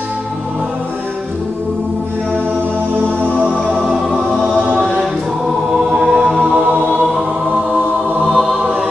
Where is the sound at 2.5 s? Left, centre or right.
Right.